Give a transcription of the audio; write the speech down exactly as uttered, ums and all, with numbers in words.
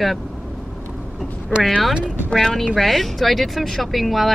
A brown, brownie red. So I did some shopping while